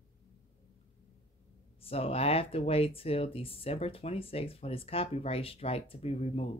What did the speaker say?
So I have to wait till December 26th for this copyright strike to be removed.